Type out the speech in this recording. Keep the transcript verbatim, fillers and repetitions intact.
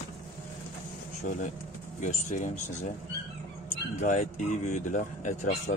Şöyle göstereyim size. Gayet iyi büyüdüler. Etrafları